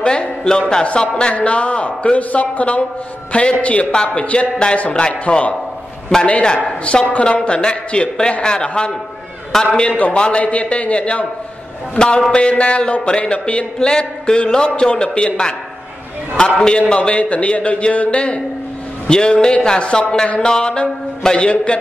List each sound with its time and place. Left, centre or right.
0.0 s speech: centre
9.5 s a man's voice: centre
9.8 s speech: left
12.3 s speech: left
16.6 s a man's voice: centre